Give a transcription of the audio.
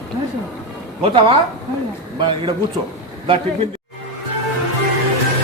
పోతావా? ఇక్కడ కూర్చో, దా టిఫిన్.